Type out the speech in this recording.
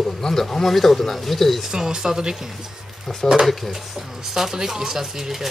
なんだ、あんま見たことない。見ていいですか？そのスタートデッキのやつ。あ、スタートデッキのやつ。スタートデッキ2つ入れて。